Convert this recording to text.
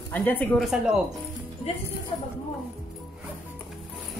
Andyan siguro sa loob. Diyan siguro sa bag mo.